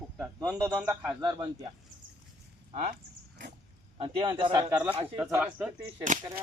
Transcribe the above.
फुकटात दोनदा दोनदा खासदार बनत्या. हा, आणि ते म्हणते सरकारला अशी फुकटाचं लागतं. परिस्थिती शेतकऱ्या.